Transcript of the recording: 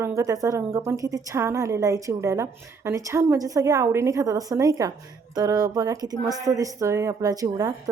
त्याचा रंग पण किती छान आलेला आहे चिवड्याला आणि छान म्हणजे सगळे आवडीने खातात असं नाही का. तर बघा किती मस्त दिसतोय आपला चिवडा.